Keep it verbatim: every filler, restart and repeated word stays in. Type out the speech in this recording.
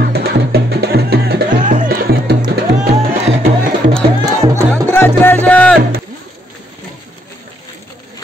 Congratulations.